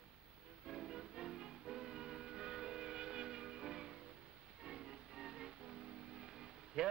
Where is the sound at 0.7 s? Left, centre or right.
Centre.